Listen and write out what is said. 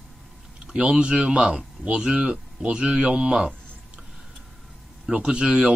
40万、50、54万、64。